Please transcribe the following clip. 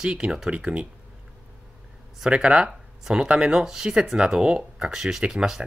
地域の取り組み、それからそのための施設などを学習してきました。